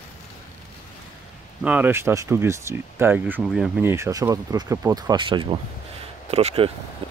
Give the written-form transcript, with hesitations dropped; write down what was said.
No a reszta sztuk jest, tak jak już mówiłem, mniejsza. Trzeba tu troszkę poodchwaszczać, bo troszkę